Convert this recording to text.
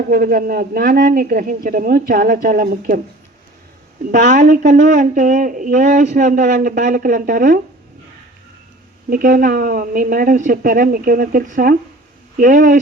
కూడదన్న జ్ఞానాన్ని గ్రహించడము చాలా చాలా ముఖ్యం. బాలికలు అంటే ఏ వయసులో ఉండే వాళ్ళని బాలికలు అంటారు? మీకేమైనా మీ మేడం చెప్పారా? మీకేమైనా తెలుసా ఏ వయసు?